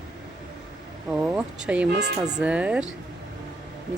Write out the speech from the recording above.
Oh, çayımız hazır.